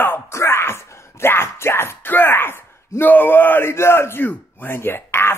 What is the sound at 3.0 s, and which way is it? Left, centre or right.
Speech, left.